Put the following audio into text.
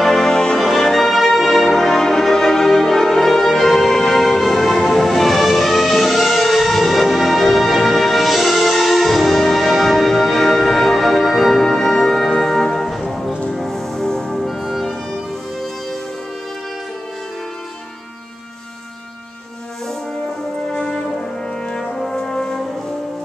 (no speech)